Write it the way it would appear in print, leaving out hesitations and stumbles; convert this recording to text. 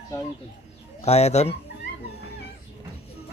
Kaya ton?